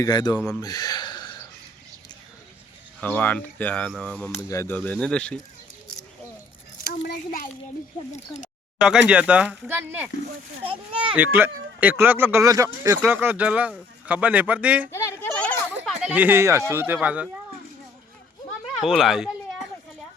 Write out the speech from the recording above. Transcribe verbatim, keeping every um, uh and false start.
ગાય દો મમ્મી. હવા આઠ થયા ને હવે મમ્મી ગાય દો બે નહીં દેશી. હમણાં જ ડાયરી. ચોકન જ્યાં હતા? ગન્ને. એકલો એકલો એકલો ગલ્લો છો, એકલો એકલો જલા, ખબર નહીં પડતી. હે હે, શું તે પાછા હું લાવી?